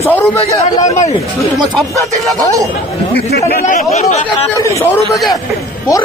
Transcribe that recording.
100 रुपए के। तुम्हें सब पे तीर लेता तू। 100 रुपए के, 100 रुपए के।